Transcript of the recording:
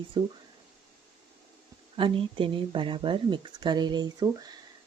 અને તેને બરાબર મિક્સ કરી લઈશું.